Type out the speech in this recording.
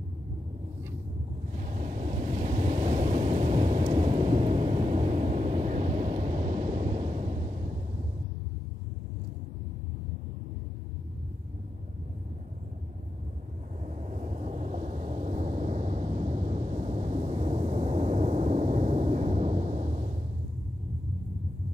(no speech)